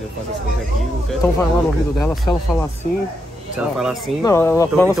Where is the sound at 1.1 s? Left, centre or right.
Centre.